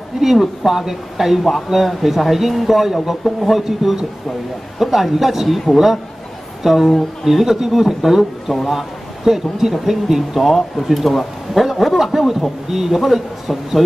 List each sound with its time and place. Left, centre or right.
0.2 s a man's voice: centre
3.6 s a man's voice: centre